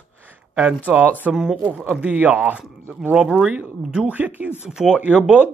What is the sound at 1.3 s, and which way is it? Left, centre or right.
Speech, centre.